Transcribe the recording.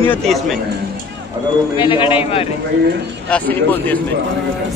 नहीं होती इसमें। अगर वो मेरी लगा टाइम आ रही। ऐसे नहीं बोलते इसमें।